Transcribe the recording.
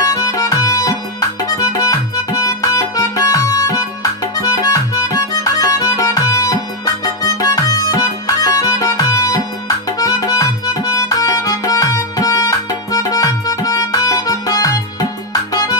(no speech)